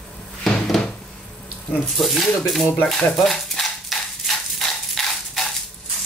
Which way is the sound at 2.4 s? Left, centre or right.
Centre.